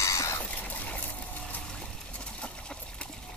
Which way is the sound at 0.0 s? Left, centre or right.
Left.